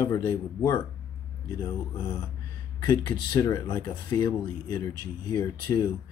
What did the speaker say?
They would work, you know, could consider it like a family energy here too.